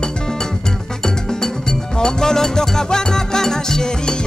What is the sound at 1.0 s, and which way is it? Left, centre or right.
Music, centre.